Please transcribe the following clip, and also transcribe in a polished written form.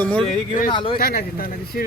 शेळी घेऊन आलोय.